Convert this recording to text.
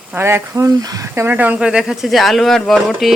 আর এখন ক্যামেরাটা অন করে দেখাচ্ছি যে আলু আর বরবটি।